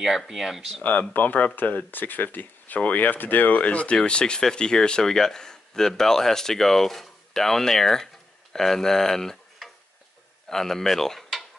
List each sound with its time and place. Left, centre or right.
0.3 s speech: centre
1.1 s speech: left
3.6 s speech: left; by 11.2 s centre